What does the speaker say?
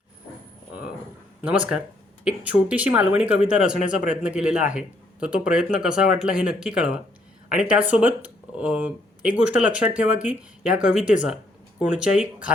नमस्कार. एक छोटीशी मालवणी कविता रचण्याचा प्रयत्न केलेला आहे, तर तो प्रयत्न कसा वाटला हे नक्की कळवा. आणि त्याचसोबत एक गोष्ट लक्षात ठेवा की या कवितेचा कोणत्याही.